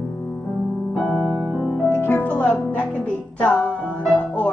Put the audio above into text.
Be careful of, that can be da, da, or.